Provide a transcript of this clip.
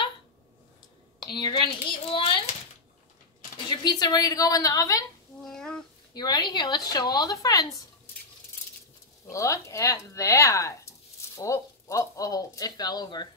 And you're going to eat one. Is your pizza ready to go in the oven? Yeah. You ready? Here, let's show all the friends. Look at that. Oh, oh, oh, it fell over.